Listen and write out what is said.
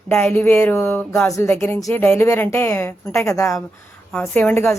Daily వేరు గాజుల దగ్గర నుంచి, డైలీ వేర్ అంటే ఉంటాయి కదా, సెవెంట్ గాజులు.